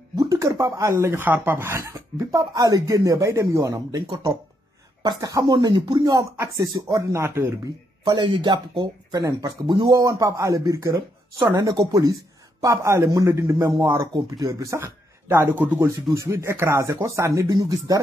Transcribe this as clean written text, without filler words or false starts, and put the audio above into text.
Buntu kër Pape Alé lañu xaar Pape Alé. Bi Pape Alé génnee bay dem yoonam, dañ ko topp, parce que xamoon nañu pour ñoo am accès ci ordinateur bi, fale ñu jàpp ko feneen, parce que bu ñu woowoon Pape Alé biir këram, sonné ne ko police, Pape Alé mën na dindi mémoire computer bi sax, daal di ko dugal ci douche bi, écraser ko, sànni, duñu gis dara.